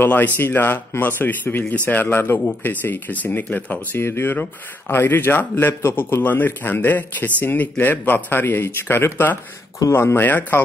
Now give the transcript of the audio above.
Dolayısıyla masaüstü bilgisayarlarda UPS'yi kesinlikle tavsiye ediyorum. Ayrıca laptopu kullanırken de kesinlikle bataryayı çıkarıp da kullanmaya kalkmayın.